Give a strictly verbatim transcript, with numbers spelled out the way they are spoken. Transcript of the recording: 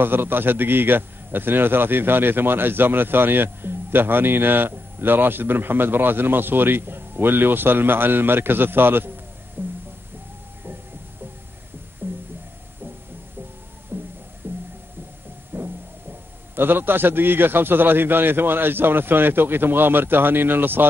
ثلاثة عشر دقيقة اثنين وثلاثين ثانية ثمان أجزاء من الثانية. تهانينا لراشد بن محمد بن راشد المنصوري واللي وصل مع المركز الثالث. ثلاثة عشر دقيقة خمسة وثلاثين ثانية ثمان أجزاء من الثانية، توقيت مغامر. تهانينا لصالح.